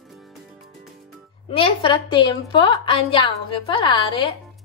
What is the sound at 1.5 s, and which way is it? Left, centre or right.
A woman's voice, left.